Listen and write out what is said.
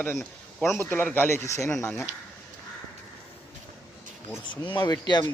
குழம்பு தூளார் காலியாச்சு செய்யணுன்னாங்க. ஒரு சும்மா வெட்டியாக.